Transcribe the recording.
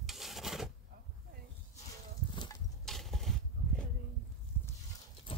آفرین. آفرین.